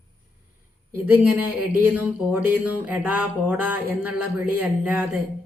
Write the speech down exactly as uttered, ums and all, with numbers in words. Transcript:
ഇതിങ്ങനെ എടീന്നും പോടീന്നും എടാ പോടാ എന്നുള്ള വിളിയല്ലാതെ.